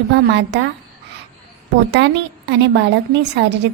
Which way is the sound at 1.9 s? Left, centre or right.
Right.